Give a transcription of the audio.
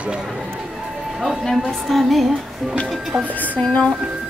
Oh, no West Ham here. Obviously not.